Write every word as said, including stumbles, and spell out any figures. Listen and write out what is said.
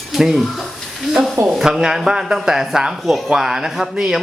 นี่ โอ้โห ทำงานบ้านตั้งแต่ สาม ขวบกว่านะครับ นี่ยัง